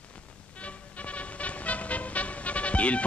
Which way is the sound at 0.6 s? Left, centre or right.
Left.